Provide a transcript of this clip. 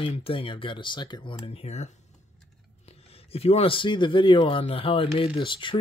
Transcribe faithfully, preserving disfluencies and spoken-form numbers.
Same thing, I've got a second one in here. If you want to see the video on how I made this tree,